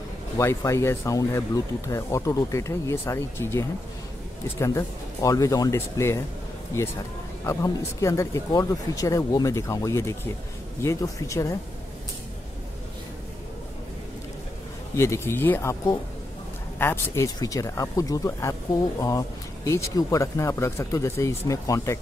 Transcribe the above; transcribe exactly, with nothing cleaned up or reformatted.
Wifi है, sound है, Bluetooth है, ऑटो रोटेट है, ये सारी चीज़ें हैं इसके अंदर। Always on display है, ये सारे। अब हम इसके अंदर एक और जो फीचर है वो मैं दिखाऊंगा। ये देखिए, ये जो फीचर है, ये देखिए, ये आपको apps as feature है। आपको जो जो ऐप को एज के ऊपर रखना है आप रख सकते हो। जैसे इसमें कॉन्टैक्ट।